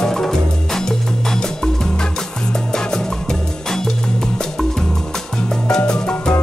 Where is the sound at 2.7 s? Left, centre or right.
Centre.